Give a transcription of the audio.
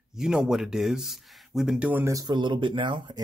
You know what it is. We've been doing this for a little bit now.